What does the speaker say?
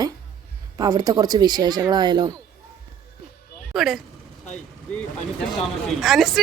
അപ്പോൾ അവിടുത്തെ കുറച്ച് വിശേഷങ്ങളായാലോ. അനുശ്രീ.